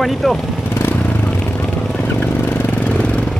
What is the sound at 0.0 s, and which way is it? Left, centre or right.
Speech, centre.